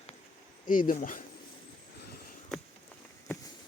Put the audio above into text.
І йдемо.